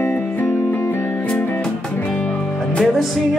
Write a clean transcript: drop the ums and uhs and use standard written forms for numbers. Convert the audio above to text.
I never seen.